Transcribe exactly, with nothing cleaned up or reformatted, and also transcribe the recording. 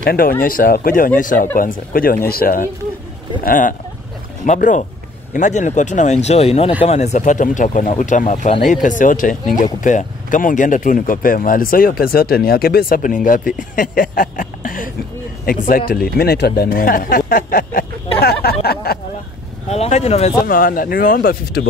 Enda onyesha, kuja onyesha kwanza. Kuja onyesha. Ah, mabro, imagine nilikuwa tu na enjoy, nione kama naweza pata mtu ako na utu ama hapana. Hii pesa yote ningekupea kama ungeenda tu nikopee mahali. So hiyo pesa yote ni yake. Base hapo ni ngapi? Exactly. Mimi naitwa Dan Wema. Imagine umesema wana, nimeomba fifty.